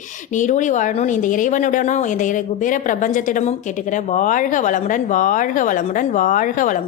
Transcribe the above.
நீடூழி வாழணும்னு இந்த இறைவனுடனும் இந்த குபேர பிரபஞ்சத்திடமும் கேட்டுக்கிறேன். வாழ்க வளமுடன், வாழ்க வளமுடன், வாழ்க வளமுடன்.